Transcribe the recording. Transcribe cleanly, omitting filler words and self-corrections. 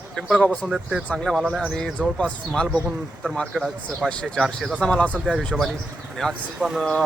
पिंपळगाव बसवंत ते चांगल्या मालाला आहे आणि जवळपास माल बघून तर मार्केट आज 500 400 जसा माल असेल त्या हिशोबाने. आणि आज पण.